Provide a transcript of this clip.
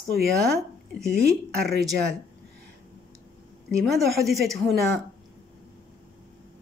ياء للرجال. لماذا حذفت هنا؟